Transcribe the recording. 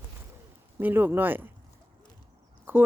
มีลูกน้อย